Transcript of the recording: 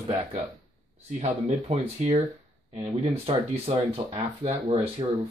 Back up. See how the midpoint's here, and we didn't start decelerating until after that, whereas here we